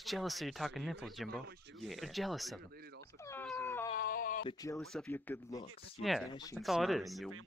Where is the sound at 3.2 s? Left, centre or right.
Centre.